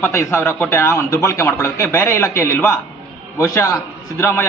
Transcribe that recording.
25,000 ಕೋಟಿ ಹಣವನ್ನು ದುರ್ಬಳಕೆ ಮಾಡ್ಕೊಳ್ಳೋದಕ್ಕೆ ಬೇರೆ ಇಲಾಖೆಯಲ್ಲಿಲ್ವಾ? ಬಹುಶಃ ಸಿದ್ದರಾಮಯ್ಯ.